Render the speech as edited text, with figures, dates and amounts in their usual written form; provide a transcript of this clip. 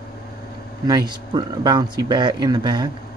Nice bouncy back in the back.